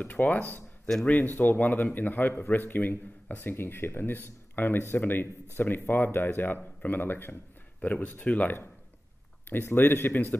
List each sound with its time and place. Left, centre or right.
0.0 s speech: left
7.8 s speech: left
9.5 s speech: left